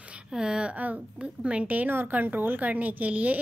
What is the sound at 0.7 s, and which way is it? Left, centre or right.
A woman's voice, right.